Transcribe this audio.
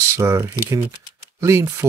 So he can lean forward.